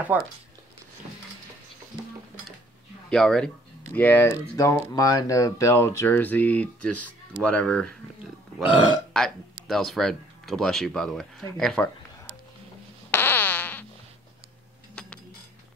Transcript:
Fart. Y'all ready? Yeah, don't mind the Bell jersey, just whatever. Whatever. That was Fred. God bless you, by the way. I got a fart.